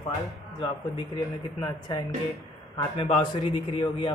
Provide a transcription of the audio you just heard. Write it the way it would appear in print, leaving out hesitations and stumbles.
गोपाल जो आपको दिख रही होंगे कितना अच्छा है, इनके हाथ में बांसुरी दिख रही होगी।